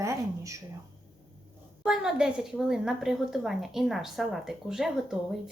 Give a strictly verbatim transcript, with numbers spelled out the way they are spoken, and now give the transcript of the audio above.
Перемішую. Буквально десять хвилин на приготування, і наш салатик уже готовий.